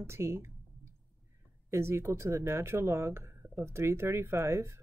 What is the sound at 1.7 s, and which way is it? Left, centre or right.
Speech, right.